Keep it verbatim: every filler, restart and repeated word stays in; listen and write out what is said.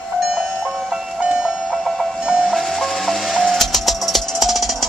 (no speech)